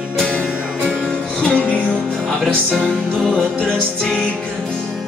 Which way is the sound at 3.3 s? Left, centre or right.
Centre.